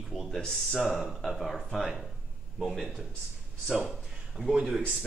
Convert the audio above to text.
Equal the sum of our final momentums. So I'm going to expand.